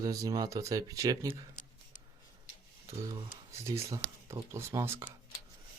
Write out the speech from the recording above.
Будемо знімати оцей підшипник. Тут його злізла та пластмаска.